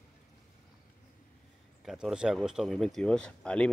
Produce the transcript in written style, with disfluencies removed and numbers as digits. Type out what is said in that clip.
14 de agosto de 2022.